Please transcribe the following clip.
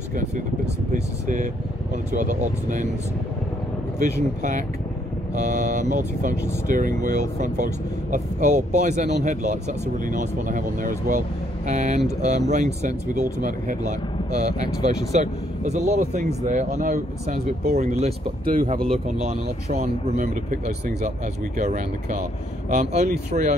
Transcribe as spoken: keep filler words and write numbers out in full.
Just going through the bits and pieces here, one or two other odds and ends. Vision pack, uh, multifunction steering wheel, front fogs. Uh, oh, bi-xenon headlights, that's a really nice one to have on there as well. And um, rain sense with automatic headlight uh, activation. So there's a lot of things there. I know it sounds a bit boring, the list, but do have a look online, and I'll try and remember to pick those things up as we go around the car. Um, only three oh